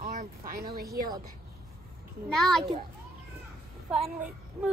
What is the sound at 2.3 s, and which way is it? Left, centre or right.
Speech, centre.